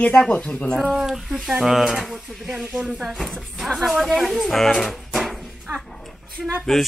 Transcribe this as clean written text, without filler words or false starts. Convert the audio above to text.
Yedek oturdular. Şu dört tane yedek oturdu. Benim kolumda sakatlık var. He. Şuna. 5.